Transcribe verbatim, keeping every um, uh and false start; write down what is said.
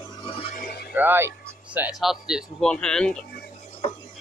Right, so it's hard to do this with one hand.